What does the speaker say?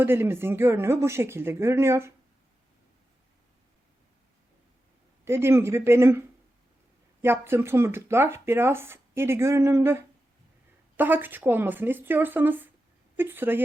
Modelimizin görünümü bu şekilde görünüyor. Dediğim gibi benim yaptığım tomurcuklar biraz iri görünümlü. Daha küçük olmasını istiyorsanız 3 sıra.